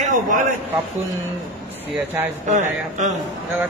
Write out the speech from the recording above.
เอาบอกเลย ขอบคุณเสียชายสตูไทยครับ แล้วก็